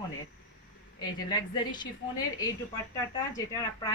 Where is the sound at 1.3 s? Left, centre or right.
Centre.